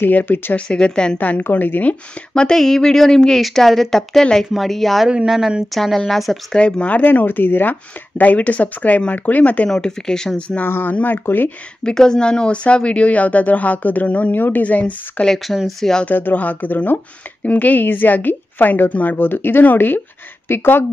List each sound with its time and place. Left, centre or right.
0.0 s speech: left
0.6 s a woman's voice: centre
1.1 s speech: left
2.3 s a woman's voice: centre
5.0 s speech: centre
5.8 s speech: centre
6.5 s speech: centre
9.7 s a woman's voice: centre
10.7 s speech: left
11.8 s speech: centre
15.2 s speech: centre
16.1 s speech: left